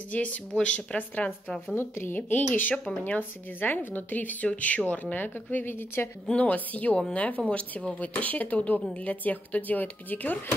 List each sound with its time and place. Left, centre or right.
0.1 s speech: left
1.8 s a woman's voice: left
6.3 s speech: left